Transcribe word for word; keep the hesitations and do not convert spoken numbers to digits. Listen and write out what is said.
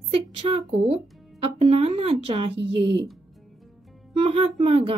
शिक्षा को अपनाना चाहिए। महात्मा।